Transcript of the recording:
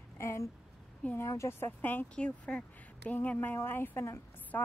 And, you know, just a thank you for being in my life, and I'm sorry.